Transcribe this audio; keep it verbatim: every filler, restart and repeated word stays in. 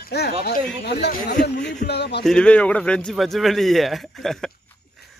இனிமே இவன் கூட ஃப்ரெண்ட்ஷிப் வச்சு இல்லையே.